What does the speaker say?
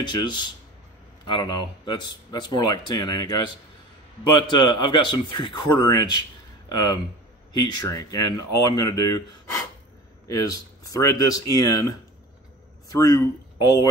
Inches. I don't know. That's more like 10, ain't it, guys? But I've got some 3/4 inch heat shrink, and all I'm going to do is thread this in through all the way.